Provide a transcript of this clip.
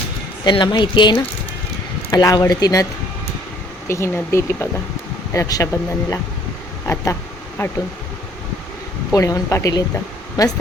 त्यांना माहिती आहे ना मला आवडती नथ, ते ही नथ दिली बघा रक्षाबंधनला. आता पाठवून पुण्याहून पाटील येतं मस्त.